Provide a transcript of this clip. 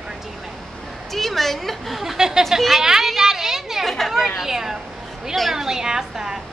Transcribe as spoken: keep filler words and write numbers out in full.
Or Demon? Demon. I added that in there for you. We don't normally ask that.